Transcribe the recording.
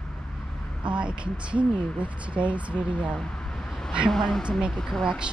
I continue with today's video. I wanted to make a correction.